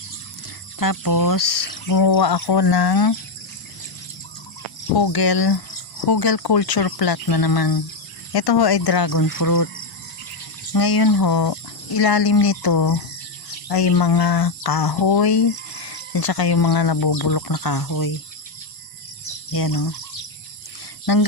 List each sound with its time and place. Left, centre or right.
0.8 s speech: left
4.9 s speech: left
10.7 s speech: left
19.5 s speech: left